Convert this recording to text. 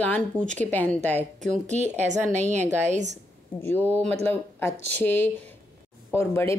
जान पूछ के पहनता है, क्योंकि ऐसा नहीं है गाइस, जो मतलब अच्छे और बड़े।